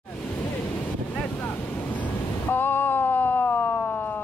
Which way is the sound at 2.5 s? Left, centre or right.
Left.